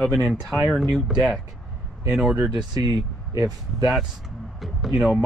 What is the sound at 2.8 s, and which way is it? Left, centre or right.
Speech, right.